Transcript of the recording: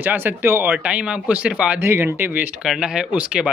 जा सकते हो और टाइम आपको सिर्फ आधे घंटे वेस्ट करना है। उसके बाद।